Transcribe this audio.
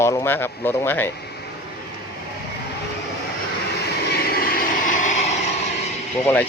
อลงมาครับลดลงมาให้ พวงมาลัย